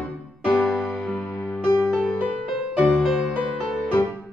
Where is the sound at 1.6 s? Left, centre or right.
Centre.